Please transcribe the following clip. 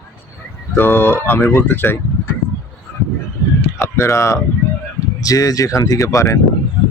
তো আমি বলতে চাই, আপনারা যে যেখান থেকে পারেন।